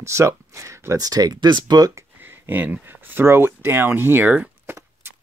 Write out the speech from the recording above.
So let's take this book and throw it down here.